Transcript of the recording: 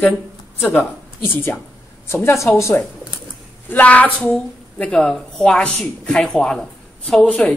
跟这个一起讲。什么叫抽穗？拉出那个花序开花了，抽穗。